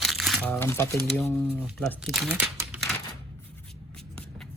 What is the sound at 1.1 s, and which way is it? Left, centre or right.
Speech, centre.